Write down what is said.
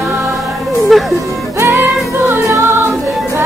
Barefoot on the